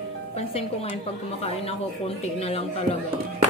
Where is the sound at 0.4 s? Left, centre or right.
Left.